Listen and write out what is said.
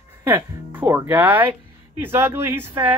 Poor guy. He's ugly, he's fat.